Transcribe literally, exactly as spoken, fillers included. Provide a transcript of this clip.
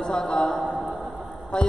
사가.